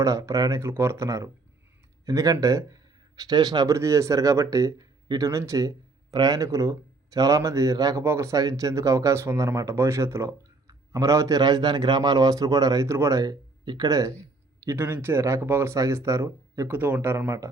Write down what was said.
కూడా ప్రయాణికులు కోరుతున్నారు. ఎందుకంటే స్టేషన్ అభివృద్ధి చేశారు కాబట్టి ఇటు నుంచి ప్రయాణికులు చాలామంది రాకపోకలు సాగించేందుకు అవకాశం ఉందన్నమాట భవిష్యత్తులో. అమరావతి రాజధాని గ్రామాల వాసులు కూడా, రైతులు కూడా ఇక్కడే ఇటు నుంచే రాకపోకలు సాగిస్తారు, ఎక్కుతూ ఉంటారన్నమాట.